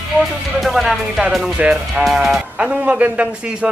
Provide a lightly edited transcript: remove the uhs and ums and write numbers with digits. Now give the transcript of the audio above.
So, susunod naman namin itatanong, sir, anong magandang season